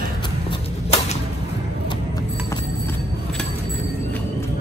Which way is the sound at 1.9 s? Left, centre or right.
Centre.